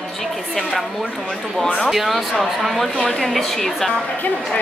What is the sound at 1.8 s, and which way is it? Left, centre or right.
A woman's voice, centre.